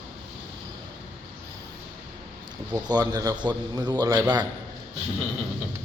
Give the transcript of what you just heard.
อุปกรณ์แต่ละคนไม่รู้อะไรบ้าง